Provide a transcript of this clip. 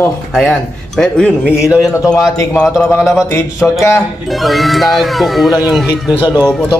Ayan. Pero yun, umiilaw yan automatic mga tropang kalapatid. So, pagka nagkukulang yung heat dun sa loob,